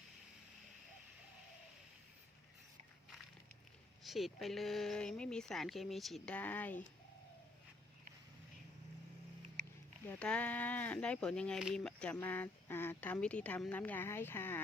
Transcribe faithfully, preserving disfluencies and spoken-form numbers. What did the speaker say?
ฉีดไปเลยไม่มีสารเคมีฉีดได้ เดี๋ยวถ้าได้ผลยังไงบีจะมาทำวิธีทำน้ำยาให้ค่ะ